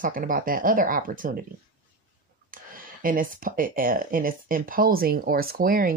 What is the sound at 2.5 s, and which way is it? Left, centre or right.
Speech, right.